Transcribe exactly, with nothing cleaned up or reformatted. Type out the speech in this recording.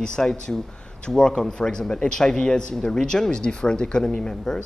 Decide to, to work on, for example, H I V AIDS in the region with different economy members.